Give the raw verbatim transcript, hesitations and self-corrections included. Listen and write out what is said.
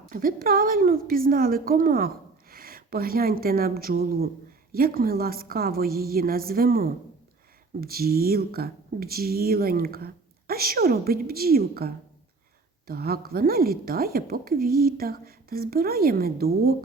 Ви правильно впізнали комаху. Погляньте на бджолу, як ми ласкаво її назвемо. Бджілка, бджілонька. А що робить бджілка? Так, вона літає по квітах та збирає медок.